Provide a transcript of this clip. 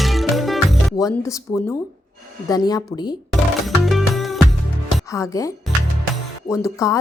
1 spoon ಧನಿಯಾ ಪುಡಿ, ಹಾಗೆ ಒಂದು ಕಾಲು.